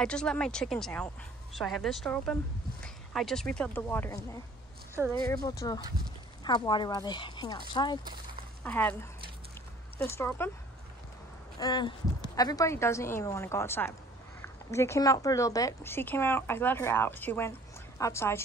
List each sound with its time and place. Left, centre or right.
0.0 s a woman's voice: centre
9.9 s speech: centre
11.6 s speech: centre